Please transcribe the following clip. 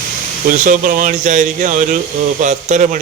ഉത്സവം പ്രമാണിച്ചായിരിക്കും അവർ 10:30 മണി.